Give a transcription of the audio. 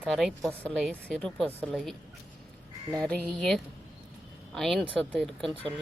தரைப்பசலை, சிறு பசலை நிறைய அயன் சத்து இருக்குன்னு சொல்லி.